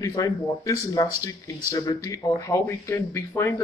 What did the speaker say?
Define what is elastic instability or how we can define the